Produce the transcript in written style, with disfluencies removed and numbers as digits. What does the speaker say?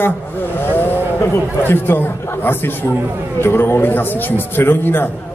Těchto hasičů, dobrovolných hasičů z Předonína.